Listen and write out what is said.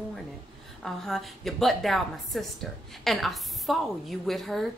Morning. You butt dialed my sister, and I saw you with her.